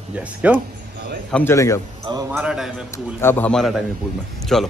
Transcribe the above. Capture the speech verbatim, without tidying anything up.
Yes, क्यों हम चलेंगे अब, अब हमारा टाइम है पूल। अब हमारा टाइम है पूल में, चलो।